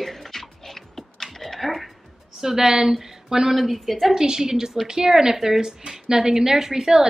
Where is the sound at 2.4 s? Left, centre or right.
Centre.